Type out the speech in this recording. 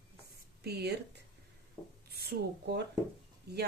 Спирт, цукор.